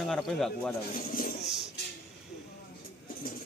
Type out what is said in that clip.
Ngarepe nggak kuat aku.